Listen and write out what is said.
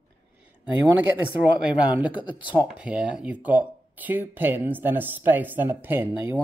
Now you want to get this the right way round. Look at the top here. You've got two pins, then a space, then a pin. Now you